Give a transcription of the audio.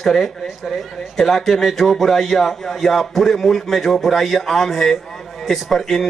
करे। इलाके में जो बुराइयाँ या पूरे मुल्क में जो बुराइयाँ आम है, इस पर इन।